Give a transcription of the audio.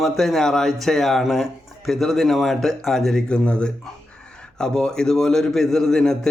ഞായറാഴ്ചയാണ് പിതൃദിനമായിട്ട് ആചരിക്കുന്നത്. അപ്പോൾ ഇതുപോലൊരു പിതൃദിനത്തിൽ.